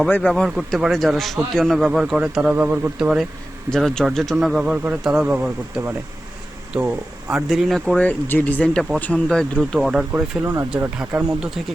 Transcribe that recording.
সবাই ব্যবহার করতে পারে, যারা সুতি ওড়না ব্যবহার করে তারাও ব্যবহার করতে পারে, যারা জর্জেট ওড়না ব্যবহার করে তারাও ব্যবহার করতে পারে। তো আর দেরি না করে যে ডিজাইনটা পছন্দ হয় দ্রুত অর্ডার করে ফেলুন। আর যারা ঢাকার মধ্য থেকে